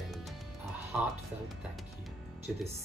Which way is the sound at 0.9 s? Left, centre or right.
Centre.